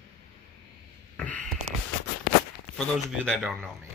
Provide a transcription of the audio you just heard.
For those of you that don't know me,